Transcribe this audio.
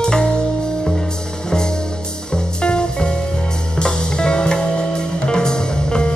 (no speech)